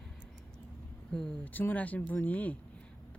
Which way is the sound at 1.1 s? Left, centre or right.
Centre.